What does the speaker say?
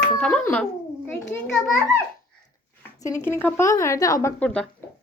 Tamam mı? Peki kapağı. Seninkinin kapağı nerede? Al bak burada.